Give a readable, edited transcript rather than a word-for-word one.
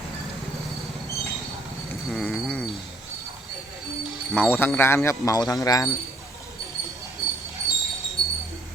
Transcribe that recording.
อื้อหือ เหมาทั้งร้านครับเหมาทั้งร้าน